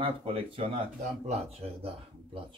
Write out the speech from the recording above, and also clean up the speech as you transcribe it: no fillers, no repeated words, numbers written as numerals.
Colecționat. Da, îmi place, da, îmi place.